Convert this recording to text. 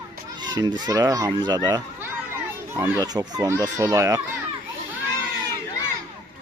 Şimdi sıra Hamza'da. Hamza çok formda, sol ayak.